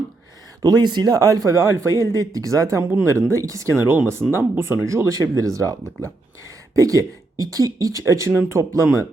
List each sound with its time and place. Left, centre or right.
0.6 s speech: right
3.8 s speech: right